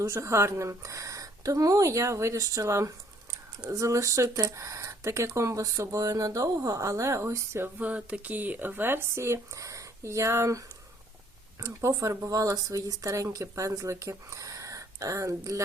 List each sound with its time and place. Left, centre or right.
0.0 s speech: right
7.6 s speech: right
11.6 s speech: right